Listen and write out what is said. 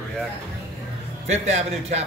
Fifth Avenue Tap.